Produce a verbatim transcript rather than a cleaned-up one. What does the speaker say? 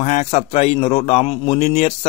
មហាក្សត្រីនរោត្តមមុនីនាថ។